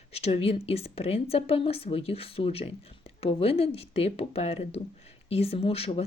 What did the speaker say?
що він із принципами своїх суджень повинен йти попереду і змушувати.